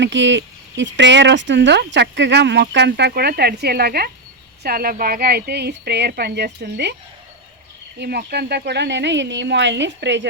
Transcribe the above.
మనకి ఈ స్ప్రేయర్ వస్తుందో చక్కగా మొక్క అంతా కూడా తడిచేలాగా చాలా బాగా అయితే ఈ స్ప్రేయర్ పనిచేస్తుంది. ఈ మొక్క అంతా కూడా నేను ఈ నీమ్ ఆయిల్ని స్ప్రే.